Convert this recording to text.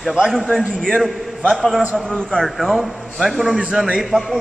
Já vai juntando dinheiro, vai pagando as faturas do cartão, vai economizando aí pra